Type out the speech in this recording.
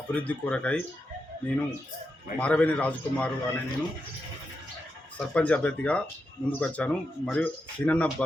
అభివృద్ధి కొరకై నేను మారవేణి రాజకుమారు అనే నేను సర్పంచ్ అభ్యర్థిగా ముందుకు వచ్చాను. మరియు సీనన్న.